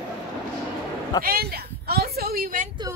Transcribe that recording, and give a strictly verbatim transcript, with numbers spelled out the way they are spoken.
And also, we went to